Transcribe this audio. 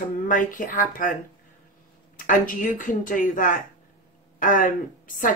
Make it happen. And you can do that.